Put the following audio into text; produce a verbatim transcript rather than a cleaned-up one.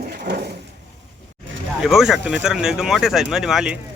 हे बघू शकता मित्रांनो, एकदम मोठ्या साईजमध्ये माल आहे.